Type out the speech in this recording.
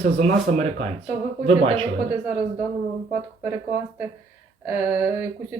За нас американці. То ви хочете, бачили, виходить, зараз в даному випадку перекласти якусь.